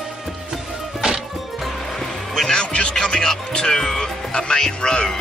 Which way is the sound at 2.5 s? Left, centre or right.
Left.